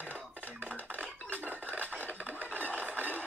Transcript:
Off, Ginger. Can't believe our Earth.